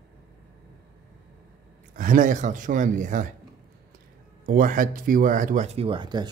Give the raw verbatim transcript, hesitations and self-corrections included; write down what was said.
هنا يا خاوتي شو مليح، ها واحد في واحد، واحد في واحد.